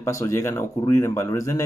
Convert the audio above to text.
Paso llegan a ocurrir en valores de